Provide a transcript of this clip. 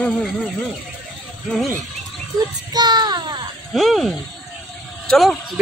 হুম হুম হুম হুম হুম ফুচকা। চলো।